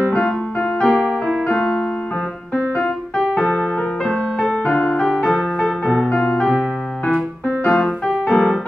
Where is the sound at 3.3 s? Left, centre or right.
Centre.